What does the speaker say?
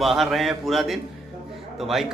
बाहर रहे हैं पूरा दिन, तो भाई।